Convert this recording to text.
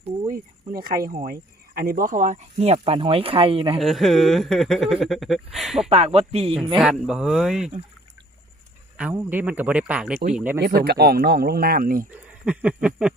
อุ้ย มึงเนี่ยไข่หอย อันนี้บอกเขาว่าเงียบปานหอยไข่นะ เออ บ่ปากบ่ตีงแม่ สั่นบ่เฮ้ย เอ้า เด้มันก็บ่ได้ปากได้ตีงได้ มัน เด้เพิ่นก็อ่องน้องลงน้ำนี่